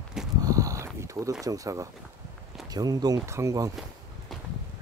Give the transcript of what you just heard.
아, 이 도덕정사가 경동탄광.